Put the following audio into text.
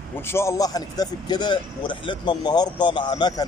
وان شاء الله هنكتفي بكده، ورحلتنا النهارده مع مكنه.